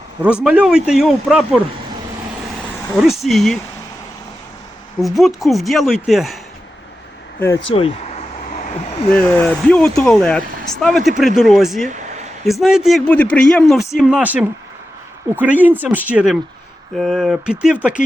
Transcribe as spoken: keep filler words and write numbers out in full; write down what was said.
Розмальовуйте його в прапор Росії, в будку вділуйте е, цей, е, біотуалет, ставите при дорозі. І знаєте, як буде приємно всім нашим українцям щирим е, піти в такий.